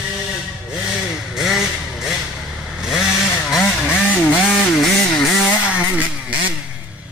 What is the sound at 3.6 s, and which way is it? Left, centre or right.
Vehicle, left.